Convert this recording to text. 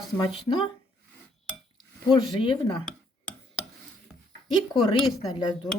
Смачна, поживна і корисна для здоров'я.